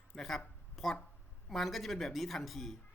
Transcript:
นะครับ พอร์ตมันก็จะเป็นแบบนี้ทันที